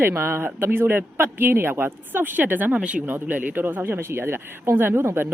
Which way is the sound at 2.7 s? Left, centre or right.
Centre.